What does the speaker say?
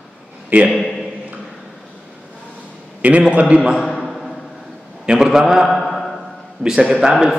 Iya. Ini mukaddimah. Yang pertama bisa kita ambil.